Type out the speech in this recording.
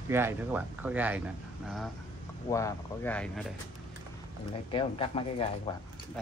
Gai nữa các bạn, có gai nè, đó, có hoa mà có gai nữa đây. Mình lấy kéo mình cắt mấy cái gai các bạn.